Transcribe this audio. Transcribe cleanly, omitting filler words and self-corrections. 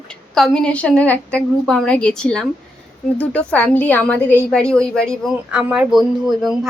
কম্বিনেশনের একটা গ্রুপ আমরা গেছিলাম, দুটো ফ্যামিলি, আমাদের এই বাড়ি ওই বাড়ি এবং আমার বন্ধু এবং।